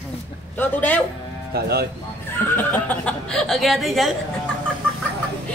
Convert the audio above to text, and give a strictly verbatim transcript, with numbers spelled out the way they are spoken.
Cho tôi đeo. Trời ơi. Ok tí dữ.